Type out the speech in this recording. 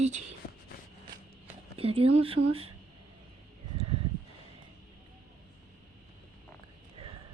Görüyor musunuz?